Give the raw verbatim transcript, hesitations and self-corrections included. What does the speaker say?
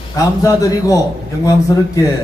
감사드리고 영광스럽게.